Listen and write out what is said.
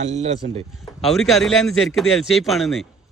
നല്ല രസമുണ്ട്. അവർക്ക് അറിയില്ല എന്ന് ശരിക്കും ഇത് എൽ ഷേപ്പ് ആണെന്ന്.